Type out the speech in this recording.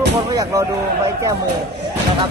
ทุกคนก็อยากรอดูไฟแก้มือนะครับ